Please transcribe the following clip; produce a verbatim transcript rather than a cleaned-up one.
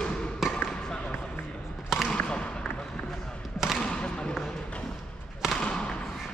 That's my.